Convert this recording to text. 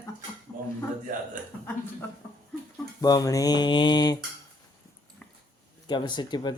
બમણી. કે આપણે.